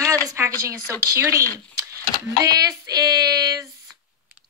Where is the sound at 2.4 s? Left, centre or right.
Right.